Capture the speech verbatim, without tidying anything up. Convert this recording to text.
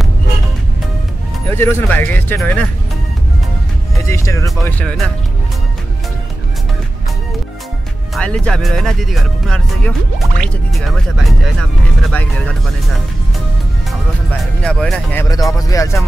यो चाहिँ रोशन भाइको स्ट्यान्ड होइन, यो चाहिँ स्ट्यान्ड रूपाको स्ट्यान्ड होइन। अहिले चाहिँ हामीहरू होइन दिदी घर पुग्नु आँटिसक्यो। यहीँ छ दिदी घरमै छ बाइक चाहिँ होइन। अब यहीँबाट बाइक लिएर जानुपर्ने छ। अब रोशन भाइहरू पनि अब होइन यहीँबाट त वापस गइहाल्छ।